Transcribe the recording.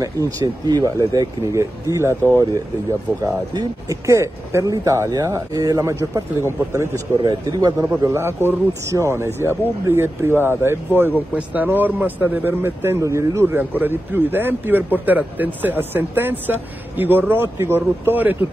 Incentiva le tecniche dilatorie degli avvocati e che per l'Italia la maggior parte dei comportamenti scorretti riguardano proprio la corruzione, sia pubblica che privata, e voi con questa norma state permettendo di ridurre ancora di più i tempi per portare a sentenza i corrotti, i corruttori e tutti.